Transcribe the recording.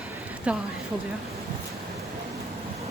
Daha hafif oluyor.